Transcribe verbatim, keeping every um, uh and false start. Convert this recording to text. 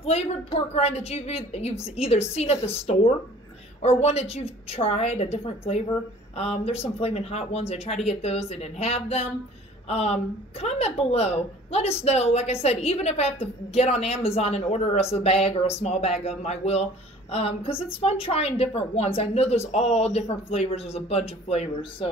Flavored pork rind that you've, you've either seen at the store or one that you've tried, a different flavor. Um, there's some Flamin' Hot ones. I tried to get those. They didn't have them. Um, comment below. Let us know. Like I said, even if I have to get on Amazon and order us a bag or a small bag of them, I will. Um, 'cause it's fun trying different ones. I know there's all different flavors. There's a bunch of flavors. So.